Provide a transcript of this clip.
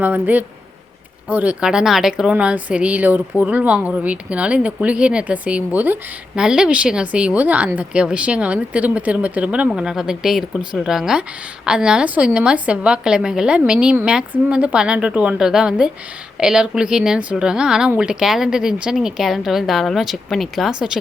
வந்து ஒரு கடனை அடைக்கிறோன்னாலும் சரி, இல்லை ஒரு பொருள் வாங்குகிறோம் வீட்டுக்குனாலும், இந்த குளிகை நேரத்தில் செய்யும்போது, நல்ல விஷயங்கள் செய்யும்போது அந்த விஷயங்கள் வந்து திரும்ப திரும்ப திரும்ப நமக்கு நடந்துக்கிட்டே இருக்குன்னு சொல்கிறாங்க. அதனால ஸோ இந்த மாதிரி செவ்வாய்க்கிழமைகளில் மேக்ஸிமம் வந்து 12 to 1:30 தான் வந்து எல்லோரும் குளிகை நேரம்னு சொல்கிறாங்க. ஆனால் உங்கள்கிட்ட கேலண்டர் இருந்துச்சுன்னா நீங்கள் கேலண்டர் வந்து தாராளமாக செக் பண்ணிக்கலாம். So check.